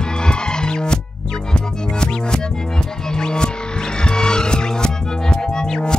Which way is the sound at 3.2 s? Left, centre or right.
Left.